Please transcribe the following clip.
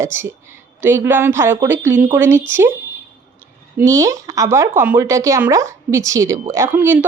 আছে। তো এগুলো আমি ভালো করে ক্লিন করে নিচ্ছি, নিয়ে আবার কম্বলটাকে আমরা বিছিয়ে দেবো। এখন কিন্তু।